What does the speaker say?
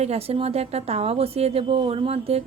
গ্যাসের মধ্যে একটা তাওয়া বসিয়ে দেব, ওর মধ্যে।